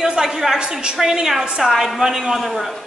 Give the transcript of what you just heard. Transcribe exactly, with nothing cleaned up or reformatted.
Feels like you're actually training outside, running on the road.